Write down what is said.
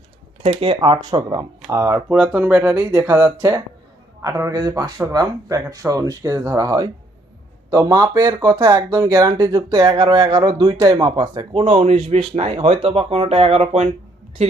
থেকে 800 গ্রাম। আর পুরাতন ব্যাটারি দেখা যাচ্ছে 18 কেজি 500 গ্রাম, প্যাকেট সহ 19 কেজি ধরা হয়। তো মাপের কথা একদম গ্যারান্টিযুক্ত, 11 11 দুইটাই মাপ আছে, কোনো 19-20 নাই। হয়তো বা কোনোটা 11.3।